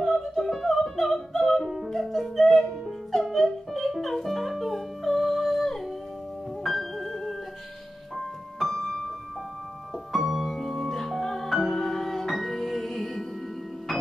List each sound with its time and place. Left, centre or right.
0.0 s music: centre
10.1 s music: centre